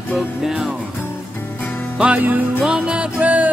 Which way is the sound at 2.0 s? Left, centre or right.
Centre.